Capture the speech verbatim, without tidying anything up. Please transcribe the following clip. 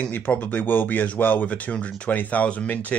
They probably will be as well with a two hundred twenty thousand minted.